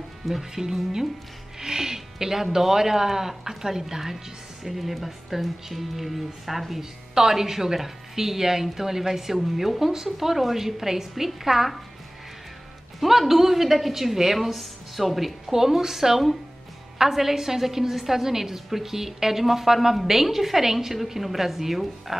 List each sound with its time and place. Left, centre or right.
0.2 s a woman's voice: centre
13.3 s a woman's voice: centre
15.5 s a woman's voice: centre